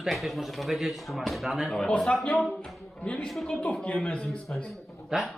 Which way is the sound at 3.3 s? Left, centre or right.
Centre.